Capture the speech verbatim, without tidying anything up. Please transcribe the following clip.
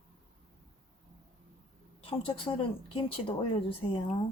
총책 썰은 김치도 올려주세요.